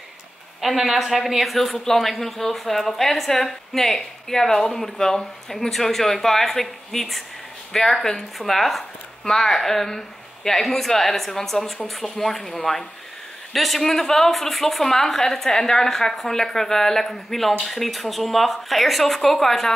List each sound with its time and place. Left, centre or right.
0.6 s a woman's voice: centre
9.2 s a woman's voice: centre